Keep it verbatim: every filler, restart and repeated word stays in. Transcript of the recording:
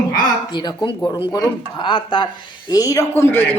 ভাত। এরকম গরম গরম ভাত আর এই রকম যদি।